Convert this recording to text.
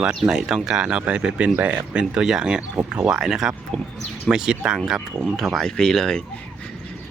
วัดไหนต้องการเอาไปเป็นแบบเป็นตัวอย่างเนี่ยผมถวายนะครับ ผมไม่คิดตังค์ครับ ผมถวายฟรีเลย